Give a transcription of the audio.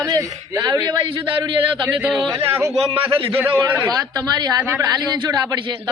તમે દારૂડિયા બાજી શું દારૂડિયા જાઓ તમે તો. એટલે આખું ગોમ માથે લીધો છે ઓળખી. વાત તમારી હાથી, પણ હાલી જઈને શું ઠા પડશે?